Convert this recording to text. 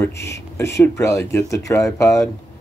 Which I should probably get the tripod.